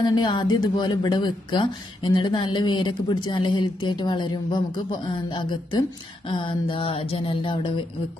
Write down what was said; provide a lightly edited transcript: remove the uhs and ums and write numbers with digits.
ആദ്യം ഇതുപോലെ ഇവിടെ വെക്കുക. എന്നിട്ട് നല്ല വേരൊക്കെ പിടിച്ച് നല്ല ഹെൽത്തി ആയിട്ട് വളരുമ്പോൾ നമുക്ക് അകത്ത് എന്താ ജനലിന്റെ അവിടെ വെക്കും.